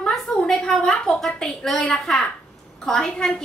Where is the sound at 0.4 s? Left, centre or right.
Centre.